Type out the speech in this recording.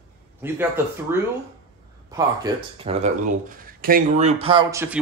You've got the through pocket, kind of that little kangaroo pouch, if you